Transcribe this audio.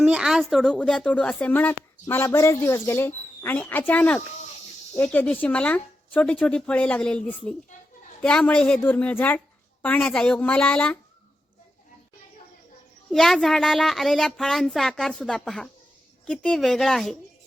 मी आज तोडू, उद्या तोडू असे म्हणत मला बरेच दिवस गेले आणि अचानक एके दिवशी मला छोटी छोटी फळे लागलेली दिसली. त्यामुळे हे दुर्मिळ झाड पाहण्याचा योग मला आला. या झाडाला आलेल्या फळांचा आकार सुद्धा पहा, किती वेगळा आहे.